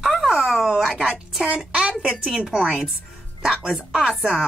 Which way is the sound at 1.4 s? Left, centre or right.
Right.